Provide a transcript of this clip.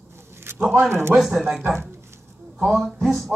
The ointment wasted like that. For this.